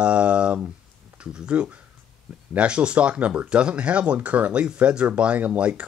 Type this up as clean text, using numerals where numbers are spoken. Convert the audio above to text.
National stock number. Doesn't have one currently. Feds are buying them like